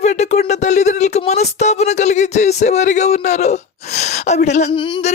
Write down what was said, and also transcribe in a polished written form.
పెట్టకుండా తల్లిదండ్రులకు మనస్తాపన కలిగి చేసేవారిగా ఉన్నారు. ఆ బిడ్డలందరి.